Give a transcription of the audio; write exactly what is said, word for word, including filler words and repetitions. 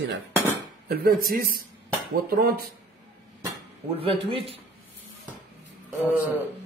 ال ستة وعشرين و ثلاثين وال ثمانية وعشرين. آه.